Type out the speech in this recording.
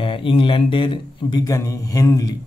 ইংল্যান্ডের বিজ্ঞানী হেনলি।